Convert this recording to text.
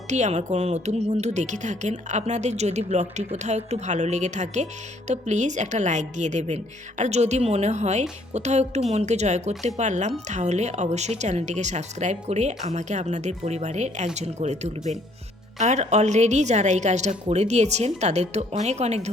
আমার কোনো নতুন বন্ধু দেখে থাকেন, আপনাদের যদি ব্লগটি কোথাও একটু ভালো লেগে থাকে তো প্লিজ একটা লাইক দিয়ে দেবেন। আর যদি মনে হয় কোথাও একটু মনকে জয় করতে পারলাম, তাহলে অবশ্যই চ্যানেলটিকে সাবস্ক্রাইব করে আমাকে আপনাদের পরিবারের একজন করে তুলবেন। আর অলরেডি যারা এই কাজটা করে দিয়েছেন তাদের তো অনেক অনেক।